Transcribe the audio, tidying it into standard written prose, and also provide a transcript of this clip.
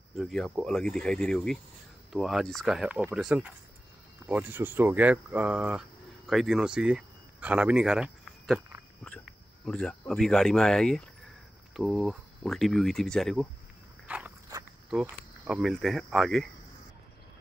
जो कि आपको अलग ही दिखाई दे रही होगी। तो आज इसका है ऑपरेशन। बहुत ही सुस्त हो गया है, कई दिनों से ये खाना भी नहीं खा रहा है। चल उठ जा उठ जा। अभी गाड़ी में आया ये, तो उल्टी भी हुई थी बेचारे को। तो अब मिलते हैं आगे।